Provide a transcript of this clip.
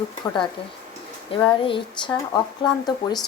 দুঃখটাকে। এবারে ইচ্ছা অক্লান্ত পরিশ্রম।